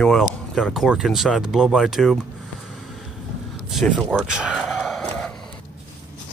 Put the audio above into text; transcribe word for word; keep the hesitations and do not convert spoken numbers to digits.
Oil. Got a cork inside the blow-by tube. See if it works.